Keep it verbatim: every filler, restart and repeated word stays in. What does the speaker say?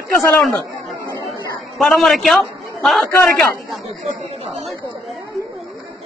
ഒക്കെ സ്ഥലമുണ്ട്. പടം വരയ്ക്കാം, ഒക്കെ വരയ്ക്കാം.